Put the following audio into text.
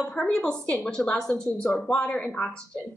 Permeable skin, which allows them to absorb water and oxygen.